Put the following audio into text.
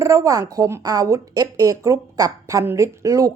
ระหว่างคมอาวุธ FA Group กับพันฤทธิ์ลูก